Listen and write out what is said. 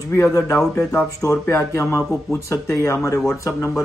कुछ भी अगर डाउट है तो आप स्टोर पे आके हमको पूछ सकते हैं या हमारे व्हाट्सअप नंबर।